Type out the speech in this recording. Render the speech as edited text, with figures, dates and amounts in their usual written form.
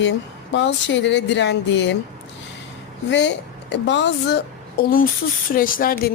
Bazı şeylere direndiği ve bazı olumsuz süreçler.